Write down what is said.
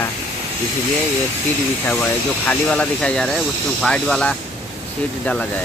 इसीलिए ये सीट बिछा हुआ है। जो खाली वाला दिखाया जा रहा है उसमें वाइट वाला सीट डाला जाए।